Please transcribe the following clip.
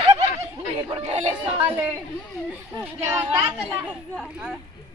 Uy, ¿por qué le sale? Levantátela.